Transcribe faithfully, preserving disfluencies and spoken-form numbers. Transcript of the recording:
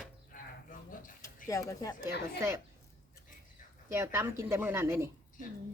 แจ่วก็แซ่บ แจ่วก็แซ่บแจ่วตำกินแต่มื้อนั้นเลยนี่ อืม